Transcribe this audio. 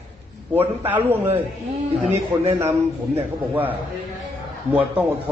ปวดน้ำตาร่วงเลยทีนี้คนแนะนำผมเนี่ยเขาบอกว่า หมวดต้องอดทน